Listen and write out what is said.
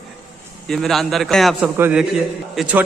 ये मेरा अंदर का है, आप सबको देखिए। ये छोटा।